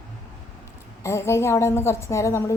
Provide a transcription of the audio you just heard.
അത് കഴിഞ്ഞ് അവിടെ നിന്ന് കുറച്ച് നേരം നമ്മൾ.